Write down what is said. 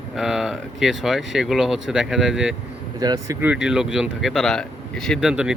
Case হয়, সেগুলো হচ্ছে দেখা যায় যে যারা সিকিউরিটির লোকজন থাকে তারা সিদ্ধান্ত নিতে।